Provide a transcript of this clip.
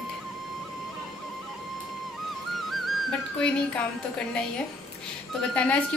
But कोई नहीं, काम तो करना ही है। तो बताना आज की।